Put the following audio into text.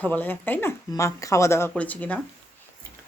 বলা যাক, তাই না? মা খাওয়া দাওয়া করেছে কি না।